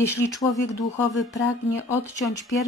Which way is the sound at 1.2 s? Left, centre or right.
Centre.